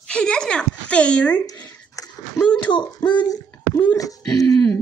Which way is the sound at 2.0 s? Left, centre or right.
Left.